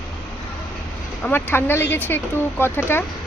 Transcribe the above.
আমার ঠান্ডা লেগেছে একটু কথাটা।